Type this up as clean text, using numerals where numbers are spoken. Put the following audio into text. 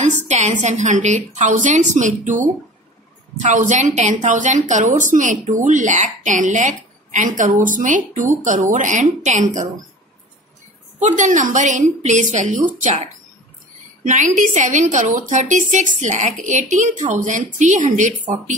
Ones, tens and hundred, thousands में 2, thousand, 10,000, crores में 2 lakh, 10 lakh and crores में 2 crore and 10 crore. Put the number in place value chart. 97 crore 36 lakh 18,340.